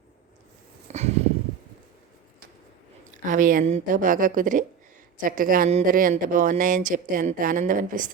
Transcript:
అవి ఎంతో బాగా కుదిరి చక్కగా అందరూ ఎంత బాగున్నాయని చెప్తే ఎంత ఆనందం అనిపిస్తుంది.